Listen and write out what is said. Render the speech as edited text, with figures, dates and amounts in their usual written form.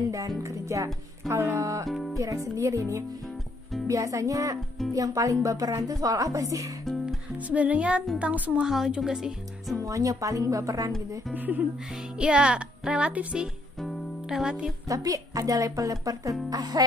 Dan kerja. Kalau Tira sendiri nih, biasanya yang paling baperan tuh soal apa sih? Sebenarnya tentang semua hal juga sih. Semuanya paling baperan gitu ya? Ya, relatif sih. Relatif. Tapi ada level-level.